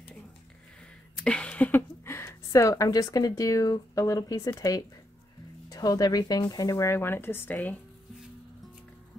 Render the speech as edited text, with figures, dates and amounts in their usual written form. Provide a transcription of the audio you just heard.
So I'm just going to do a little piece of tape to hold everything kind of where I want it to stay.